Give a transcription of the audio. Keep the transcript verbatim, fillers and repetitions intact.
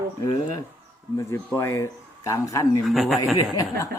เออ มันสิปล่อยกลางขั้นนี่บ่ไหวเลย